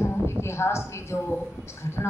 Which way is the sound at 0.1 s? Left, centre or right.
Left.